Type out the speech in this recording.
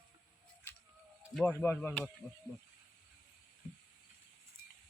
বস বস বস বস বস বস।